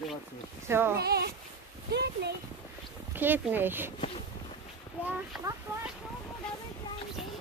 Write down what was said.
So. Nee, geht nicht. Geht nicht. Ja, mach mal so, damit.